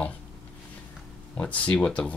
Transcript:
Let's see what the